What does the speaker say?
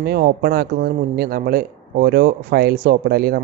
Open ആക്കുന്നതിന് മുന്നേ നമ്മൾ ഓരോ ഫയൽസ് ഓപ്പൺ അല്ലെങ്കിൽ.